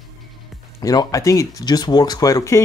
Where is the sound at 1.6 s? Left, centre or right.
Left.